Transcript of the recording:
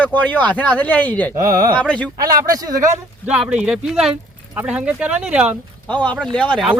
કોળીઓ હાથે ને હાથે લે જાય. હા. આપણે શું? એટલે આપણે શું છે ખબર? જો આપણે હીરે પી જાય, આપણે હંગત કરવા નહીં રહેવાનું. હા, આપણે લેવા રહેવું.